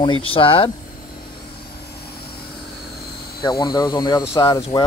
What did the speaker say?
On each side. Got one of those on the other side as well.